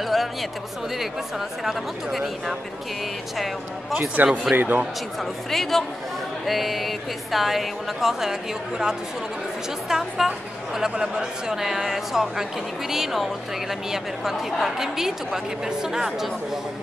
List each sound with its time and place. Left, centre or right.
0.0 s chatter: centre
1.6 s speech: centre
4.2 s speech: right
4.6 s speech: right
5.2 s a woman's voice: centre